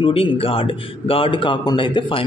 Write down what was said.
Including gourd. Gourd కాకుండా అయితే 5.